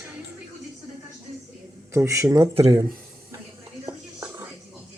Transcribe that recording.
Товщина 3.